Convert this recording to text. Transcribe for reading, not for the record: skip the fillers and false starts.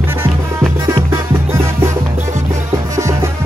(no speech)